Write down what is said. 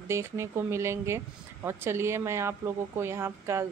देखने को मिलेंगे। और चलिए मैं आप लोगों को यहाँ का।